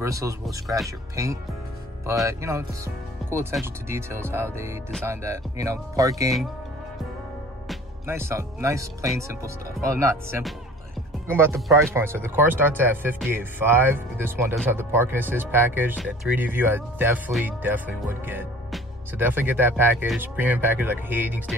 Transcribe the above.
Bristles will scratch your paint, but you know, it's cool attention to details how they designed that. You know, parking, nice, plain, simple stuff. Well, not simple, but talking about the price point. So the car starts at 58.5. This one does have the parking assist package. That 3D view, I definitely, definitely would get. So definitely get that package, premium package, like a heating steering.